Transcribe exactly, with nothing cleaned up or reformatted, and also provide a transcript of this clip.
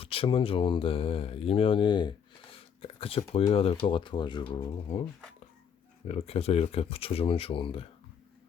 붙이면 좋은데 이면이 깨끗이 보여야 될 것 같아 가지고, 어? 이렇게 해서 이렇게 붙여주면 좋은데.